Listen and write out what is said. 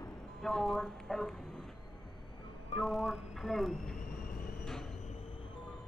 Doors open. Doors closing.